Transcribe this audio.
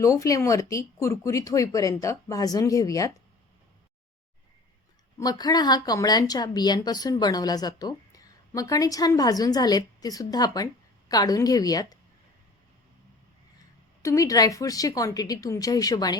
Low फ्लेमवरती कुरकुरीत होईपर्यंत भाजून घेऊयात. मखाणा हा कमळांच्या बियांपासून बनवला जातो. मखाणे छान भाजून झालेत, ते सुद्धा आपण काढून घेऊयात. तुम्ही ड्रायफ्रूट्सची क्वांटिटी तुमच्या हिशोबाने.